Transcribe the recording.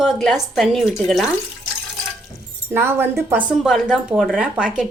Class தண்ணி விட்டுக்கலாம். நான் வந்து பசும்பால் தான் போடுறேன், பாக்கெட்.